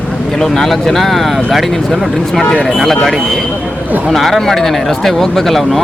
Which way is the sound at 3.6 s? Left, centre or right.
Right.